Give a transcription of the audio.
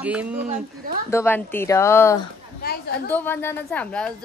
दोभानतिर। अनि दोभान जान चाहिँ हामीलाई।